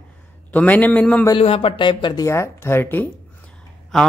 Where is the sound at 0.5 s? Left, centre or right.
Centre.